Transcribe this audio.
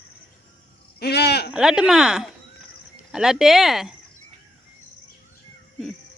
அலாட்டுமா alert.